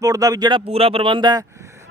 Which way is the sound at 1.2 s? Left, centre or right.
Right.